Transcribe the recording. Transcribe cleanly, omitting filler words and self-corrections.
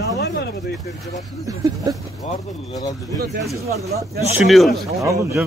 Daha var mı arabada yeterince, baktınız mı? Vardır herhalde. Burada telsiz vardı lan. Düşünüyoruz. Aldım.